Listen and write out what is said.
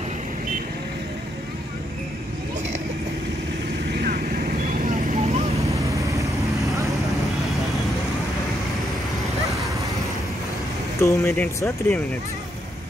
2 minutes, 3 minutes.